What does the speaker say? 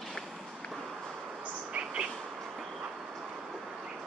(no speech)